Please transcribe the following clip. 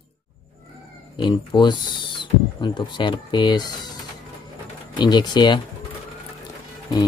Infus untuk servis injeksi ya. Ini.